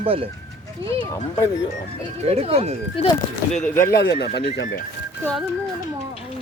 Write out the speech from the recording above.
അമ്പല്ലേ? എടുക്കുന്നത്. ഇത്. ഇതെല്ലാം തന്നെ പന്നീർ ചാമ്പയാ. അതൊന്നും.